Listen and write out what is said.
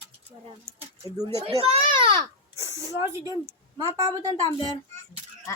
Marami. Eh, Juliet, Uy ba? Hindi ko kasi dyan. Mapabot ang tumbler.